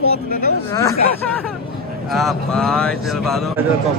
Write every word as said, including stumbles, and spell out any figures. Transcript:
Moto, né não? Rapaz, pelo valor.